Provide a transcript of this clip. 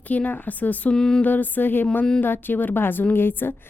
की ना असं सुंदरसं हे मंद आचेवर भाजून घ्यायचं.